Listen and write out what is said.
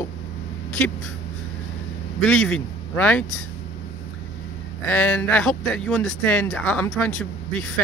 Keep believing, right? And I hope that you understand. I'm trying to be fair.